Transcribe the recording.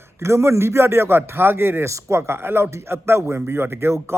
ဒီလိုမျိုးနည်းပြတယောက်ကထားခဲ့တဲ့ squad ကအဲ့လောက်ထိအသက်ဝင်ပြီးတော့တကယ်ကိုကော